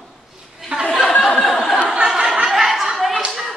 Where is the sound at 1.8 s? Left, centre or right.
Right.